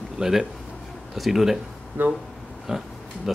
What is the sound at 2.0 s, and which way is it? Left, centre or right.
Speech, right.